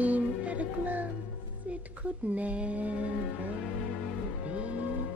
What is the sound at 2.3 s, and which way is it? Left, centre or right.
Mantra, right.